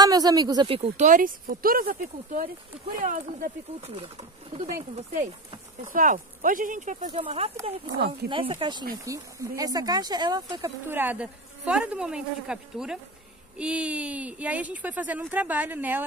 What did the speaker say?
Olá, meus amigos apicultores, futuros apicultores e curiosos da apicultura. Tudo bem com vocês? Pessoal, hoje a gente vai fazer uma rápida revisão nessa caixinha aqui. Essa caixa, ela foi capturada fora do momento de captura e aí a gente foi fazendo um trabalho nela.